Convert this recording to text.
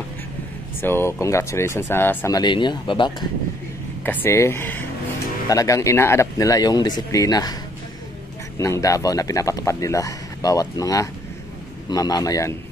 So, congratulations sa Samalenyo, Babak. Kasi talagang ina-adapt nila yung disiplina ng Davao na pinapatupad nila bawat mga mamamayan.